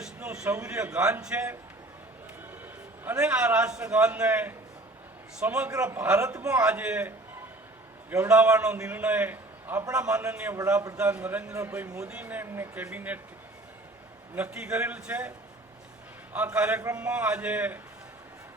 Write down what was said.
દેશનું શૌર્ય ગાન છે અને આ રાષ્ટ્રગાનને સમગ્ર ભારતમાં આજે ગવડાવવાનો નિર્ણય આપણા માનનીય વડાપ્રધાન નરેન્દ્રભાઈ મોદીને એમને કેબિનેટ નક્કી કરેલ છે. આ કાર્યક્રમમાં આજે.